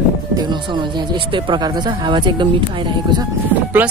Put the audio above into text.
देख्न सक्नुहुन्छ यहाँ चाहिँ यस्तै प्रकारको छ, हावा चाहिँ एकदम मिठो आइरहेको छ। प्लस।